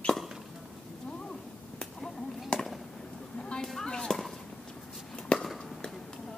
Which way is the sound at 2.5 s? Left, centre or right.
Left.